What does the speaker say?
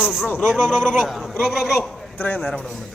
Bro, bro, bro, bro, bro, bro, bro, bro. ഇത്രയും നേരം ഇവിടെ നിന്നിട്ട്.